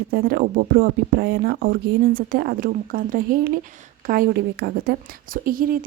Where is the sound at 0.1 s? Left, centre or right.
Right.